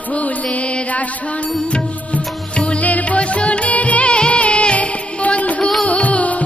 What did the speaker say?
ফুলের আসন ফুলের বসনে রে বন্ধু।